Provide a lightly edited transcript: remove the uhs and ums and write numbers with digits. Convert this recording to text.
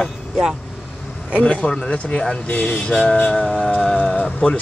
Yeah. And For military and the police.